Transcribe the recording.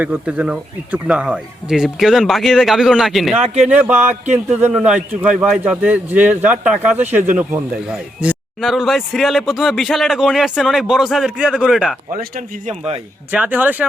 করতে যেন ইচ্ছুক না হয়। জি জি, কেউ যেন বাকি গাভী গরু না কিনে, না কেনে বা কিনতে যেন না ইচ্ছুক হয় ভাই, যাতে যে যার টাকা আছে সে যেন ফোন দেয় ভাই। নারুল ভাই, সিরিয়ালে প্রথমে বিশাল একটা গরু নিয়ে আসছেন, অনেক বড় সাইজের, কি জাতের গরু এটা? হলস্টাইন ফ্রিজিয়ান ভাই। জাতে হলস্টাইন।